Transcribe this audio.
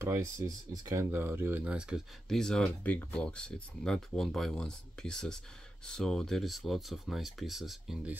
Price is kind of really nice because these are big blocks, it's not one by one pieces, so there is lots of nice pieces in this.